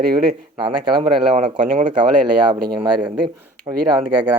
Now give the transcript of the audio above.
சரி விடு, நான் தான் கிளம்புறேன் இல்லை, உனக்கு கொஞ்சம் கூட கவலை இல்லையா அப்படிங்கிற மாதிரி வந்து வீரா வந்து கேட்குறாங்க.